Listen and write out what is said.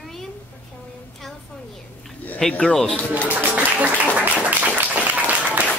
Californium. Hey girls.